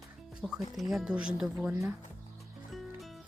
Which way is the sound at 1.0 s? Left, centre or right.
Centre.